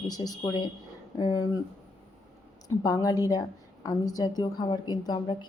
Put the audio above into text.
বিশেষ করে বাঙালিরা আমিষ জাতীয় খাবার কিন্তু আমরা।